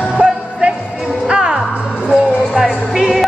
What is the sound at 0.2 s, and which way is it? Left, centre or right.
Music, right.